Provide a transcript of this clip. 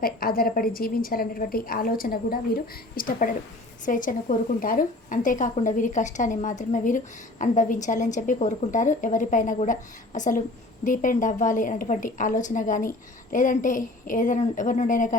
ఆధారపడి జీవించాలనేటువంటి ఆలోచన కూడా వీరు ఇష్టపడరు. స్వేచ్ఛను కోరుకుంటారు. అంతేకాకుండా వీరి కష్టాన్ని మాత్రమే వీరు అనుభవించాలని చెప్పి కోరుకుంటారు. ఎవరిపైన కూడా అసలు డిపెండ్ అవ్వాలి అనేటువంటి ఆలోచన కానీ, లేదంటే ఏదైనా ఎవరి నుండైనా కానీ.